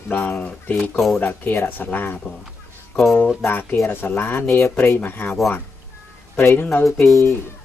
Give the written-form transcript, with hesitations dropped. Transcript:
ដល់ទីកោដាគារសាលា ព្រោះកោដាគារសាលានាព្រៃមហាវ័ន ព្រៃហ្នឹងនៅពី